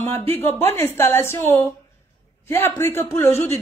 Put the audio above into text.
Big up, bonne installation. Oh. J'ai appris que pour le jour du